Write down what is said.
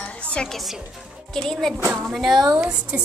Circus hoop. Getting the dominoes to